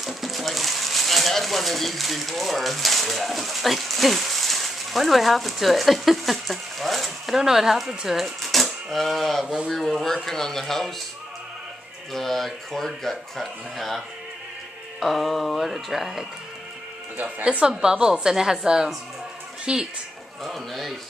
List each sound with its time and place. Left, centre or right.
0.0 s speech: centre
12.1 s speech: centre
17.2 s a woman's voice: right
20.4 s speech: centre